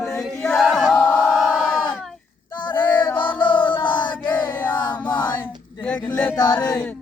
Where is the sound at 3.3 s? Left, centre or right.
Left.